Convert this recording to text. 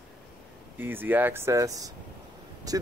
Easy access to